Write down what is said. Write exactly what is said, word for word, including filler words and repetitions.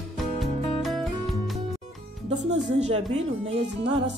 ضفنا الزنجبيل وهنايا زدنا راس.